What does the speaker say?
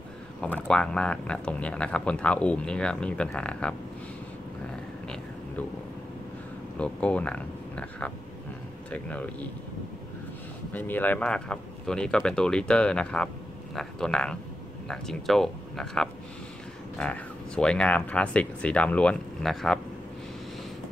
เพราะมันกว้างมากนะตรงนี้นะครับคนเท้าอูมนี่ก็ไม่มีปัญหาครับ เนี่ยดู โลโก้หนังนะครับ เทคโนโลยี ไม่มีอะไรมากครับ ตัวนี้ก็เป็นตัว leather นะครับนะตัวหนังจิงโจ้นะครับ สวยงามคลาสสิกสีดำล้วนนะครับ